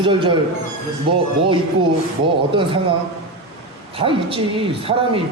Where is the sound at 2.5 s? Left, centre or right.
Centre.